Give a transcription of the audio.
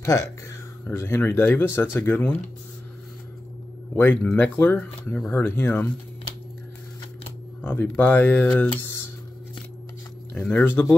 Pack. There's a Henry Davis. That's a good one. Wade Meckler. Never heard of him. Javy Baez. And there's the blue.